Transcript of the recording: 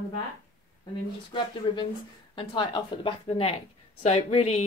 The back, and then you just grab the ribbons and tie it off at the back of the neck. So really.